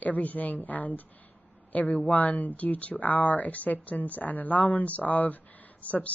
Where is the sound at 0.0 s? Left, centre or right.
Left.